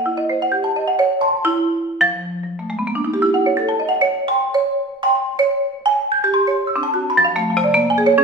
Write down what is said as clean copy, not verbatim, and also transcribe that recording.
(no speech)